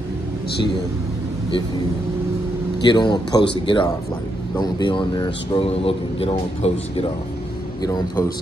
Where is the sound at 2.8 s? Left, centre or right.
Centre.